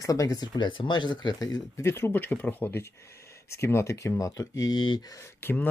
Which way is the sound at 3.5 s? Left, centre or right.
Left.